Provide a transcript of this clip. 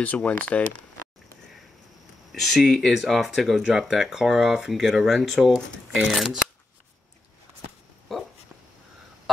It's a Wednesday. She is off to go drop that car off and get a rental, and